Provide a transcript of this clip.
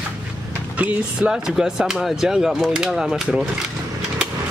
Di sebelah juga sama aja, nggak mau nyala Mas Bro.